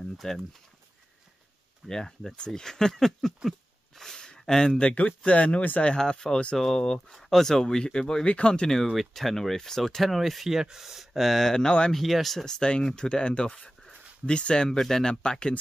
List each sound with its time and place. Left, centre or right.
0.2 s speech: centre
1.9 s speech: centre
3.4 s a sound: centre; by 4.9 s left
4.9 s speech: left
5.9 s speech: centre
8.8 s speech: centre
10.6 s speech: centre
11.5 s speech: left
11.9 s speech: centre
12.4 s speech: left